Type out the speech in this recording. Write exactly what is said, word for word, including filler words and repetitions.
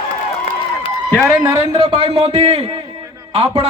ત્યારે નરેન્દ્રભાઈ મોદી આપણા.